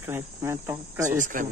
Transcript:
Subscribe.